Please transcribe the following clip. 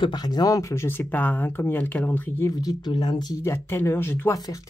Que par exemple, je ne sais pas, hein, comme il y a le calendrier, vous dites le lundi à telle heure, je dois faire